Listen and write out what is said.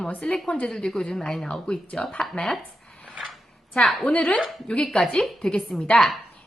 뭐 실리콘 재질도 있고 요즘 많이 나오고 있죠. Pot mat. 자, 오늘은 여기까지 되겠습니다.